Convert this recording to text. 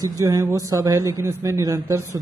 जो है वो सब है, लेकिन उसमें निरंतर।